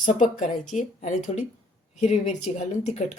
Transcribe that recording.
सपक करायची आणि थोडी हिरवी मिरची घालून तिखट.